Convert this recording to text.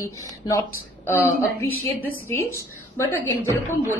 Not appreciate this range, but again, যেরকম।